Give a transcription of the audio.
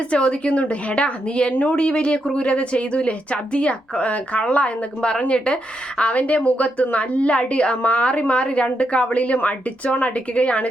ചോദിക്കുന്നുണ്ട്, എടാ നീ എന്നോട് ഈ വലിയ ക്രൂരത ചെയ്തുല്ലേ, ചതിയ കള്ള എന്നൊക്കെ പറഞ്ഞിട്ട് അവന്റെ മുഖത്ത് നല്ല അടി മാറി മാറി രണ്ട് കവിളിലും അടിച്ചോണടിക്കുകയാണ്.